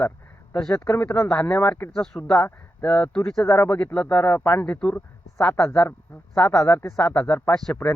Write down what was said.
तर शेतकरी मित्रांनो, धान्य मार्केटचं सुद्धा तुरीचं जरा बघितलं तर पांढरी तूर 7,000 ते 7,500पर्यंत.